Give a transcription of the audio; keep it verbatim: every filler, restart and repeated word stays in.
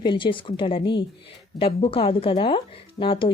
పెళ్లి చేసుకుంటాడని. డబ్బు కాదు కదా, నాతో.